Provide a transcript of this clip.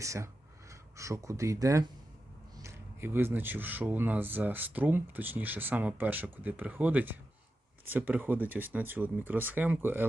Що куди йде. І визначив, що у нас за струм, точніше, саме перше, куди приходить, це приходить ось на цю от мікросхемку.